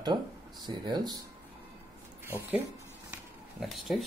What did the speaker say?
Cereals. Okay, next is.